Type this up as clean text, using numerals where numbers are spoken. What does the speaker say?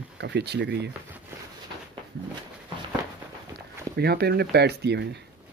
काफ़ी अच्छी लग रही है। और यहाँ पे इन्होंने पैड्स दिए हुए हैं।